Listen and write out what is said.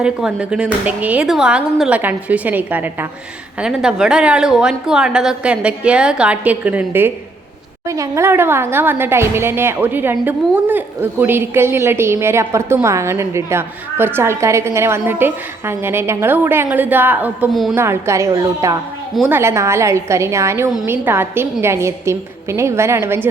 ആൾക്കാരൊക്കെ വന്നിക്കണെന്നുണ്ടെങ്കിൽ ഏത് വാങ്ങും എന്നുള്ള കൺഫ്യൂഷൻ ആയിക്കാരട്ടാ. അങ്ങനെ എന്താ ഇവിടെ ഒരാൾ ഓനക്ക് വേണ്ടതൊക്കെ എന്തൊക്കെയാ കാട്ടിയേക്കണുണ്ട്. അപ്പോൾ ഞങ്ങളവിടെ വാങ്ങാൻ വന്ന ടൈമിൽ തന്നെ ഒരു 2-3 കുടിയിരിക്കലിനുള്ള ടീമുകാർ അപ്പുറത്തും വാങ്ങുന്നുണ്ട് കേട്ടോ. കുറച്ച് ആൾക്കാരൊക്കെ ഇങ്ങനെ വന്നിട്ട് അങ്ങനെ ഞങ്ങളുടെ കൂടെ ഞങ്ങളിതാ ഇപ്പോൾ 3 ആൾക്കാരേ ഉള്ളൂ കേട്ടോ. 3 അല്ല 4 ആൾക്കാർ, ഞാനും ഉമ്മയും താത്തയും എന്റെ അനിയത്തിയും പിന്നെ ഇവനാണ്, ഇവൻ.